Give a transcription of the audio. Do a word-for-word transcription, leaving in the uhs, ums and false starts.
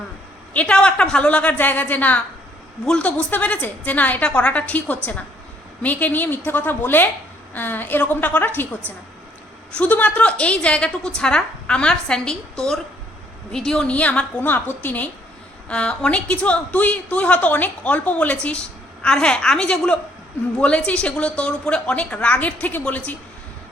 এটাও একটা ভালো লাগার জায়গা যে না, ভুল তো বুঝতে পেরেছে যে না, এটা করাটা ঠিক হচ্ছে না, মেয়েকে নিয়ে মিথ্যে কথা বলে এরকমটা করা ঠিক হচ্ছে না। শুধুমাত্র এই জায়গাটুকু ছাড়া আমার স্যান্ডি তোর ভিডিও নিয়ে আমার কোনো আপত্তি নেই। অনেক কিছু তুই তুই হয়তো অনেক অল্প বলেছিস, আর হ্যাঁ, আমি যেগুলো বলেছি সেগুলো তোর উপরে অনেক রাগের থেকে বলেছি।